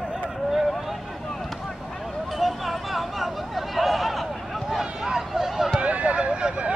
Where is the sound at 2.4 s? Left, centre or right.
Centre.